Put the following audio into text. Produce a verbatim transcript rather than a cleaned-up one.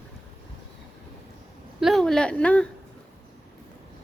Wala, wala na.